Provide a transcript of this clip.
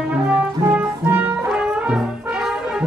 (no speech)